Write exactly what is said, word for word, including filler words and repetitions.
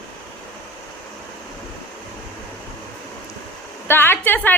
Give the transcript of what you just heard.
तर आजच्या.